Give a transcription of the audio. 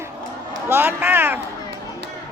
ร้อนมาก